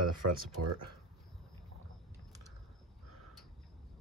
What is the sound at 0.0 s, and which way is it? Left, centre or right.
Speech, right.